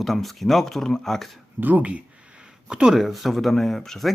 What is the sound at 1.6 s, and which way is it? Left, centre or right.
Speech, right.